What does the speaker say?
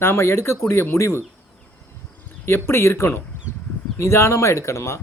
நாம் எடுக்கக்கூடிய முடிவு எப்படி இருக்கணும்? நிதானமாக எடுக்கணுமா?